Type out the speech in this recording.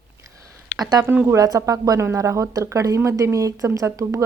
आता आपण गुळाचा पाक बनवणार आहोत. तर कढईमध्ये मी 1 चमचा तूप.